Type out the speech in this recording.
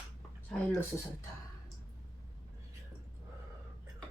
자일로스 설탕.